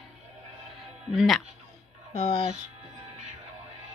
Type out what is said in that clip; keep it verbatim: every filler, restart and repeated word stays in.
No. Gosh.